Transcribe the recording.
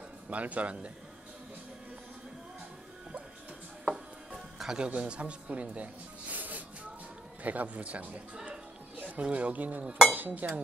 많을 줄 알았는데. 가격은 30불인데 배가 부르지 않네. 그리고 여기는 좀 신기한.